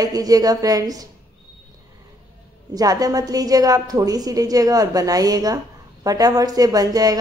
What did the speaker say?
कीजिएगा फ्रेंड्स। ज़्यादा मत लीजिएगा, आप थोड़ी सी लीजिएगा और बनाइएगा, फटाफट से बन जाएगा।